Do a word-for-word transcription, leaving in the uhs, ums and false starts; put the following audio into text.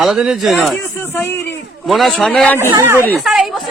ভালো জিনিস নয় মনে হয় স্বর্ণের আংটি দুই ভরি।